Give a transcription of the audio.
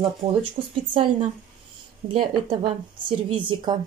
Полочку специально для этого сервизика.